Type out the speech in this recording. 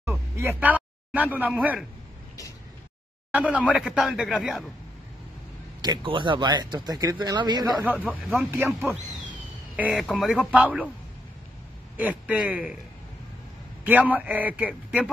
Y estaba dando una mujer. Dando una mujer que estaba el desgraciado. ¿Qué cosa va? Esto está escrito en la Biblia. Son tiempos, como dijo Pablo, que tiempos.